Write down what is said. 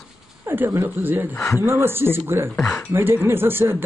Hati abniq ziyada. Imma ma s-isegran. Ma idak nniɣ as.